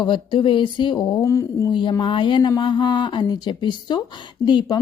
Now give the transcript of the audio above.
ఒత్తు వేసి ఓం యమాయ నమః అని జపిస్తూ దీపం.